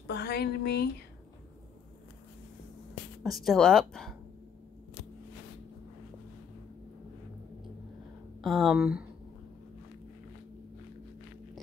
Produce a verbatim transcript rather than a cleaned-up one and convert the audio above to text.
Behind me are still up. Um,